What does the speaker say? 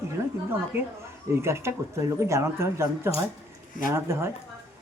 কিছু নয়, কিন্তু আমাকে এই কাজটা করতে হয়, লোকে জানাতে হয়, জানতে হয়, জানাতে হয়।